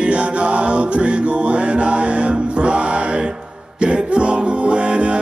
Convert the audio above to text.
And I'll drink when I am dry. Get drunk.